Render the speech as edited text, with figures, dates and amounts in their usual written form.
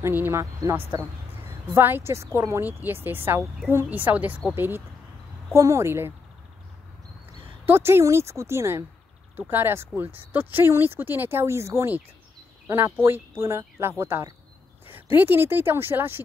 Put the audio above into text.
În inima noastră. Vai, ce scormonit este Esau, cum i s-au descoperit comorile. Toți cei uniți cu tine, tu care asculți, toți cei uniți cu tine te-au izgonit înapoi până la hotar. Prietenii tăi te-au înșelat și